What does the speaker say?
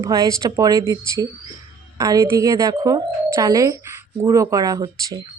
ভয়েসটা পরে দিচ্ছি। আর এদিকে দেখো চালে গুঁড়ো করা হচ্ছে।